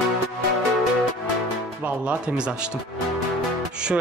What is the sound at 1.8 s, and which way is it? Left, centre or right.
A man's voice, right.